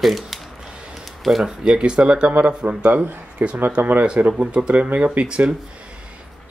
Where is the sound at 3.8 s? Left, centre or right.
Right.